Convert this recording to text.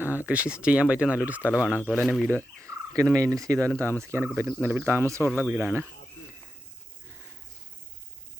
കൃഷി ചെയ്യാൻ പറ്റിയ നല്ലൊരു സ്ഥലമാണ്. അതുപോലെ തന്നെ വീട് ഒക്കെ ഒന്ന് മെയിന്റനൻസ് ചെയ്താലും താമസിക്കാനൊക്കെ പറ്റും. നിലവിൽ താമസമുള്ള വീടാണ്.